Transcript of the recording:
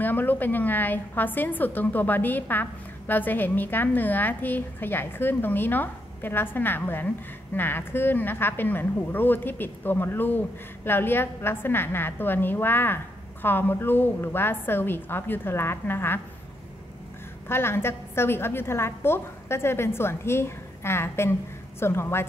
นื้อมดลูกเป็นยังไง พอสิ้นสุดตรงตัว body ปั๊บ เราจะเห็นมีกล้ามเนื้อที่ขยายขึ้นตรงนี้เนาะ เป็นลักษณะเหมือนหนาขึ้นนะคะ เป็นเหมือนหูรูดที่ปิดตัวมดลูก เราเรียกลักษณะหนาตัวนี้ว่าคอมดลูกหรือว่า cervix of uterus นะคะ พอหลังจาก cervix of uterus ปุ๊บ ก็จะเป็นส่วนที่เป็นส่วนของวา